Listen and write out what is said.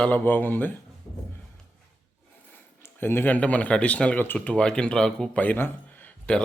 చాలా బాగుంది. ఎందుకంటే మనకు అడిషనల్గా చుట్టూ వాకింగ్ ట్రాకు, పైన.